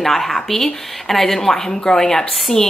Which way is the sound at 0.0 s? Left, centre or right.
Centre.